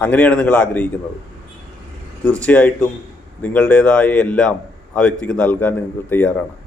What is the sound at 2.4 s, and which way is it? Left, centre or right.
A man's voice, centre.